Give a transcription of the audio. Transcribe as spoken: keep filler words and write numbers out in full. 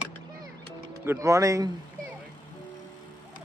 Good morning.